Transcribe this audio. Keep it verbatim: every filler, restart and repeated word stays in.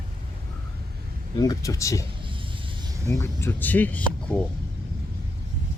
응급조치, 응급조치 십구 호.